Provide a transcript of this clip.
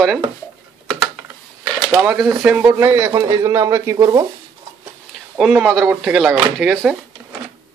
পারেন। তো আমার কাছে সেম বোর্ড নাই এখন, এই জন্য আমরা কি করব, অন্য মাদারবোর্ড থেকে লাগাবো, ঠিক আছে।